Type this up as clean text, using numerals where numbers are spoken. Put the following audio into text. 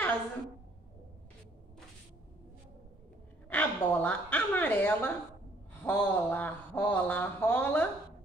Casa. A bola amarela rola, rola, rola.